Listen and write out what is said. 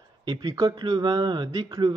Et puis quand le vin, dès que le